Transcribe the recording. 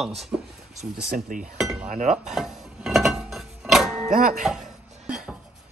So we just simply line it up like that.